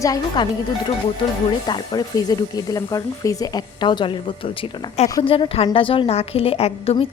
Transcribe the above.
যাই হোক, আমি কিন্তু দুটো বোতল ভরে তারপরে ফ্রিজে ঢুকিয়ে দিলাম, কারণ ফ্রিজে একটাও জলের বোতল ছিল না। এখন যেন ঠান্ডা জল না খেলে একদমই।